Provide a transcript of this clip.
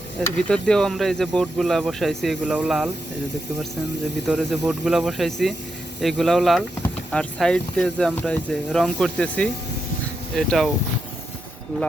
এর ভিতর দিয়েও আমরা এই যে বোর্ডগুলা বসাইছি এগুলাও লাল। এই যে দেখতে পাচ্ছেন যে ভিতরে যে বোর্ডগুলা বসাইছি এগুলাও লাল। আর সাইড দিয়ে যে আমরা এই যে রং করতেছি এটাও লাল।